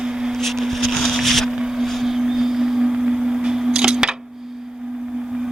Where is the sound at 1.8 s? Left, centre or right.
Centre.